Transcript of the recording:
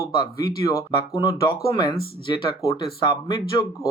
বা ভিডিও বা কোনো ডকুমেন্টস যেটা কোর্টে সাবমিট যোগ্য,